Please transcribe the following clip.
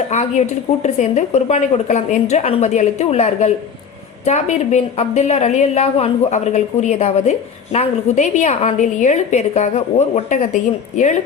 ஆகியவற்றில் கூற்று சேர்ந்து குர்பானி கொடுக்கலாம் என்று அனுமதி அளித்து உள்ளார்கள். ஜாபீர் பின் அப்துல்லா ரலியல்லாஹு அன்ஹு அவர்கள் கூறியதாவது: நாங்கள் ஹுதைபியா ஆண்டில் 7 பேருக்காக ஓர் ஒட்டகத்தையும் 7